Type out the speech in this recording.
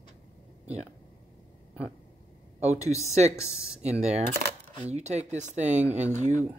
you know, 026 in there, and you take this thing and you